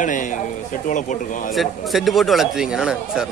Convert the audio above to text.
Set போல போட்டிருக்கோம். Set போட்டு வளர்த்துவீங்க. என்னண்ணே சார்?